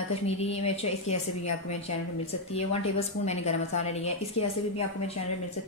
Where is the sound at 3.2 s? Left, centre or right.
Centre.